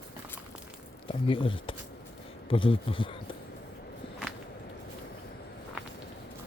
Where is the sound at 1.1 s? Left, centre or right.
Centre.